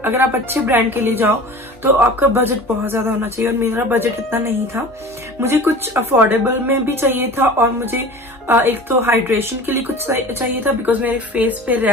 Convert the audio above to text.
अगर आप अच्छे ब्रांड के लिए जाओ तो आपका बजट बहुत ज़्यादा होना चाहिए और मेरा बजट इतना नहीं था। मुझे कुछ अफोर्डेबल में भी चाहिए था और मुझे एक तो हाइड्रेशन के लिए कुछ चाहिए था because मेरे फेस पे।